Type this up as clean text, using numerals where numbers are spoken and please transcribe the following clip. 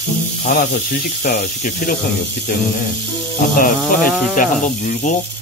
감아서 질식사 시킬 필요성이 없기 때문에 아까 처음에 줄 때 한번 물고.